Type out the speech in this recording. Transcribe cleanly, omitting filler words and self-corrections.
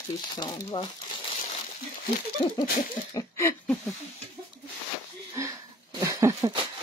Pichon, va.